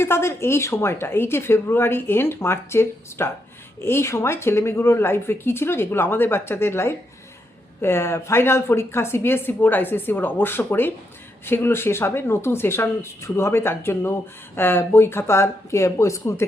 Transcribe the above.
তাদের এই সময়টা, এই যে ফেব্রুয়ারি এন্ড মার্চের স্টার্ট, এই সময় ছেলেমেয়েগুলোর লাইফে কী ছিল, যেগুলো আমাদের বাচ্চাদের লাইফ ফাইনাল পরীক্ষা CBSE board, ICSE board অবশ্য করে সেগুলো শেষ হবে, নতুন সেশন শুরু হবে। তার জন্য বই খাতার স্কুল থেকে।